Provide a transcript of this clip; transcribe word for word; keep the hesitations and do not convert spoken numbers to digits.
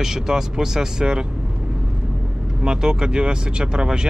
Iš šitos pusės ir matau, kad jau esu čia pravažiavęs.